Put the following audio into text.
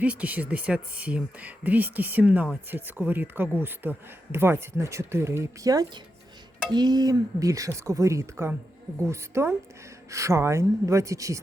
267, 217 сковорідка Густо 20 на 4,5 і більша сковорідка Густо Shine 26.